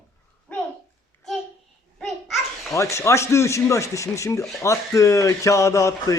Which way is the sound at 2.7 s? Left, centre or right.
Left.